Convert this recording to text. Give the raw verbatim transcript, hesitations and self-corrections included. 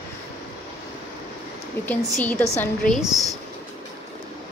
You can see the sun rays.